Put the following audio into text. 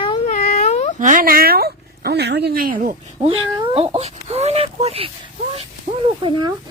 หนาว ฮะหนาว เอาหนาวยังไงอะลูก โอ้ยโอ้ยโอ้ยน่ากลัวแท้โอ้ยโอ้ยลูกไปหนาว